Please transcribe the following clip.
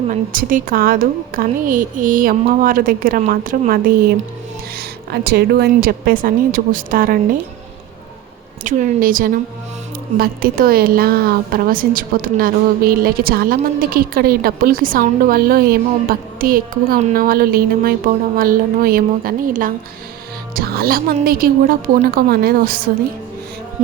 మంచిది కాదు, కానీ ఈ అమ్మవారి దగ్గర మాత్రం అది చెడు అని చెప్పేసి అని చూస్తారండి. చూడండి జనం భక్తితో ఎలా ప్రవశించిపోతున్నారో. వీళ్ళకి చాలామందికి ఇక్కడ ఈ డప్పులకి సౌండ్ వల్ల ఏమో, భక్తి ఎక్కువగా ఉన్న వాళ్ళు లీనమైపోవడం వల్లనో ఏమో కానీ ఇలా చాలామందికి కూడా పూనకం అనేది వస్తుంది.